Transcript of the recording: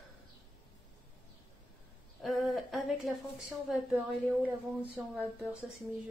Avec la fonction vapeur, elle est où la fonction vapeur? Ça c'est mes.